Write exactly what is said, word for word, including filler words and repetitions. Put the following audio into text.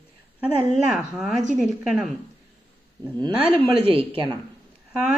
അതല്ല, ഹാജി നിൽക്കണം. നിന്നാലും നമ്മൾ ജയിക്കണം. ഹാ.